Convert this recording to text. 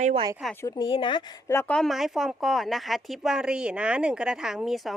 ไม่ไหวค่ะชุดนี้นะ แล้วก็ไม้ฟอร์มกอนะคะทิพวารีนะ1กระถางมี